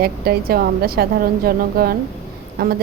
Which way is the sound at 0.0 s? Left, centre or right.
Right.